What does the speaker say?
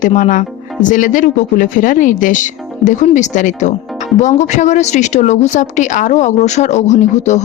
মানা, জেলেদের উপকূলে ফেরার নির্দেশ। দেখুন বিস্তারিত। বঙ্গোপসাগরে সৃষ্ট লঘুচাপটি আরও অগ্রসর ও ঘনীভূত।